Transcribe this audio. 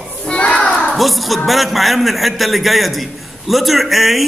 Small. بص خد بالك معايا من الحتة اللي جاية دي. Letter A.